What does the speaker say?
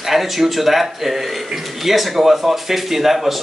Attitude to that. Years ago I thought 50, that was